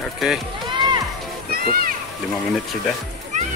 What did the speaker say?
Oke, cukup 5 menit sudah.